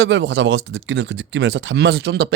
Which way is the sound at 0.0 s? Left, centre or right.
Right.